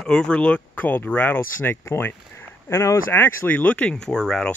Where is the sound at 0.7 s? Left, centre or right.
Left.